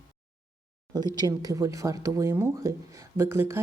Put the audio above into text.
Личинки вольфартової мухи викликають.